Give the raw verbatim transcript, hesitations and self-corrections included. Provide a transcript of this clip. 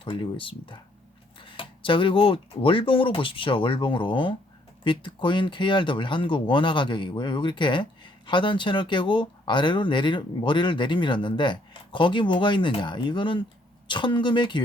돌리고 있습니다. 자, 그리고 월봉으로 보십시오. 월봉으로 비트코인 케이알더블유 한국 원화 가격이고요. 여기 이렇게 하단 채널 깨고 아래로 내리, 머리를 내리밀었는데 거기 뭐가 있느냐? 이거는 천금의 기회.